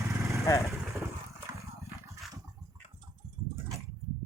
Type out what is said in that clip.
হ্যাঁ।